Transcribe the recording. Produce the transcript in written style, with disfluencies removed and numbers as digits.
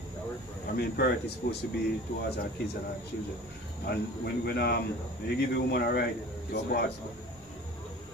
Our main priority is supposed to be towards our kids and our children. And when you give a woman a right to abort,